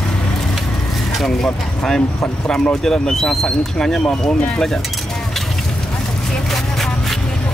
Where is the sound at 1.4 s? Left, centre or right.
Centre.